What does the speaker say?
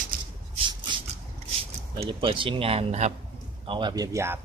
เราจะเปิดชิ้นงานนะครับ เอาแบบหยาบๆ